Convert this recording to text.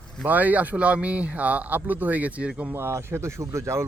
ভাই আসলে আমি আপ্লুত হয়ে গেছি এরকম শ্বেত শুভ্র জারুল।